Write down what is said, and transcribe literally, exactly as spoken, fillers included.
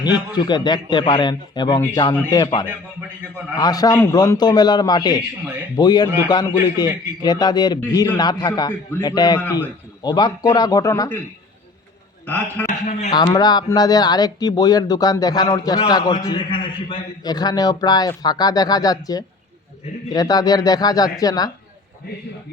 নিজ চোখে দেখতে পারেন এবং জানতে পারেন। আসাম গ্রন্থমেলার মাঠে বইয়ের দোকানগুলিতে ক্রেতাদের ভিড় না থাকা এটা একটি অবাক করা ঘটনা। আমরা আপনাদের আরেকটি বইয়ের দোকান দেখানোর চেষ্টা করছি। এখানেও প্রায় ফাঁকা দেখা যাচ্ছে, ক্রেতাদের দেখা যাচ্ছে না।